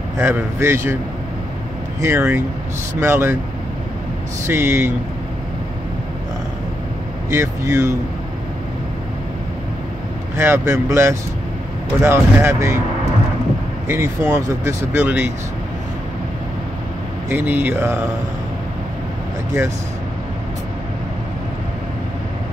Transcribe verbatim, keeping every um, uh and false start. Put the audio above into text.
Having vision, hearing, smelling, seeing. Uh, if you have been blessed without having any forms of disabilities, any, uh, I guess,